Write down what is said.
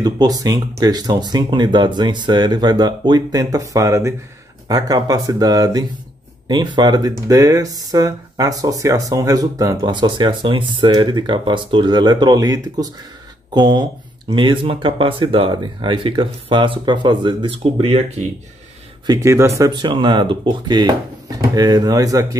Por 5, porque são 5 unidades em série, vai dar 80 Farad a capacidade em Farad dessa associação resultante, uma associação em série de capacitores eletrolíticos com mesma capacidade. Aí fica fácil para fazer, descobrir aqui. Fiquei decepcionado porque nós aqui